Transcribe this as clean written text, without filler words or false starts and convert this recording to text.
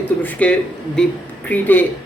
তুরস্কের দ্বীপ ক্রিটে।